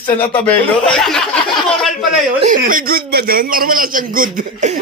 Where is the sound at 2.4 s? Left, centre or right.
Right.